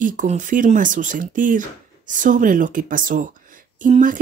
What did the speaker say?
Y confirma su sentir sobre lo que pasó. Imagen.